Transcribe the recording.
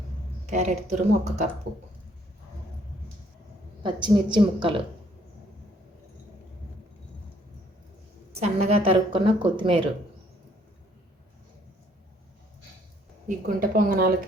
Carrot తురుము 1 cup, పచ్చిమిర్చి ముక్కలు, సన్నగా తరుక్కున్న కొత్తిమీర. ఈ గుంట పొంగనాలకి.